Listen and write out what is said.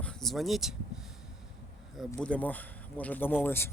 Дзвоніть, будемо, може, домовимось.